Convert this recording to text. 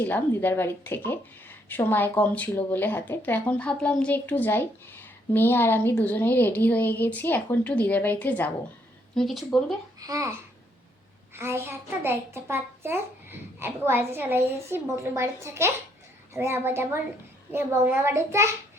ছিলাম দিদার বাড়ির থেকে, সময় কম ছিল বলে হাতে। তো এখন ভাবলাম যে একটু যাই। মেয়ে আর আমি দুজনেই রেডি হয়ে গেছি, এখন একটু দিদার বাড়িতে যাব। তুমি কিছু বলবে? হ্যাঁ, হাই হাতটা দেখতে পাচ্ছেন, আমি বাড়িতে চলে এসেছি বোনের বাড়ি থেকে। আমি আবার যাবো বৌমা বাড়িতে।